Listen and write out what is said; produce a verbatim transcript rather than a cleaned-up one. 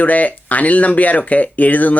അനിൽ നമ്പ്യാരൊക്കെ എഴുതുന്നത്.